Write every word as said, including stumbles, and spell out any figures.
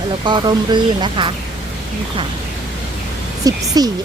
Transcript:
แล้วก็ร่มรื่นนะคะ นี่ค่ะ สิบสี่